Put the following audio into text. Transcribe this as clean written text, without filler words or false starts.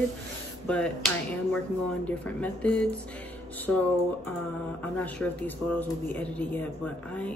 But I am working on different methods. So I'm not sure if these photos will be edited yet, but I